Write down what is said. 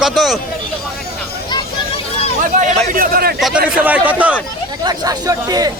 কত কত নিছে ভাই? কত? 1,67,000।